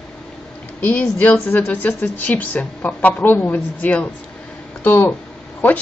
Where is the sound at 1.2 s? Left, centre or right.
Centre.